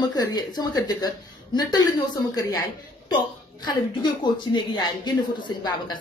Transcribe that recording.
Kër jëkkër ne tëll ñëw sama kër yaay toog, xale bi jóge ko ci néegi yaayam, génn photo sëñ Babacar.